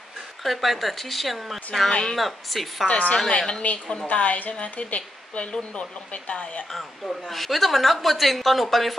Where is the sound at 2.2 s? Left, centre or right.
Centre.